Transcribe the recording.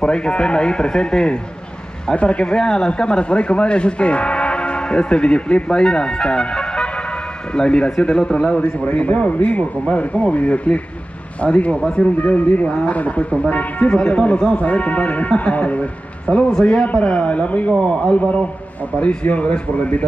Por ahí que estén ahí presentes. Ahí para que vean a las cámaras por ahí, compadre. Así es que este videoclip va a ir hasta la inmigración del otro lado, dice por ahí, compadre. Video en vivo, compadre. ¿Cómo videoclip? Ah, digo, va a ser un video en vivo. Ah, órale pues, compadre. Sí, porque todos los vamos a ver, compadre. Órale, pues. Saludos allá para el amigo Álvaro Aparicio, gracias por la invitación.